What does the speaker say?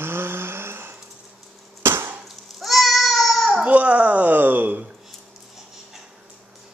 Whoa!